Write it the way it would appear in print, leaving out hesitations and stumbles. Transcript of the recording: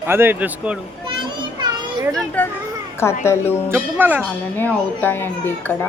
అదే dress code. కథలు చాలానే అవుతాయండి ఇక్కడ.